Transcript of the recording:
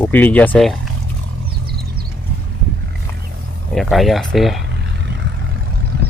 ઉકલી ગયા છે. એક આયા છે.